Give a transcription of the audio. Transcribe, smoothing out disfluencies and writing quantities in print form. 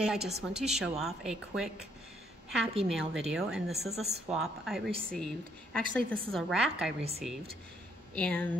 I just want to show off a quick Happy Mail video, and this is a swap I received. Actually, this is a rack I received in